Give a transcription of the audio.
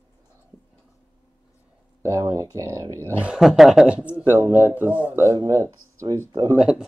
That one you can't have either. It's still meant to. We still meant.